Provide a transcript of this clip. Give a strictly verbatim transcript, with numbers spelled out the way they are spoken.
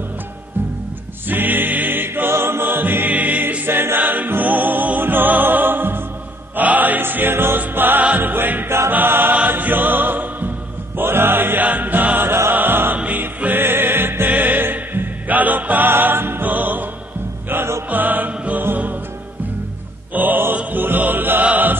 Si como dicen algunos, hay cielos para buen caballo, por ahí andará mi flete, galopando, galopando. Oscuro la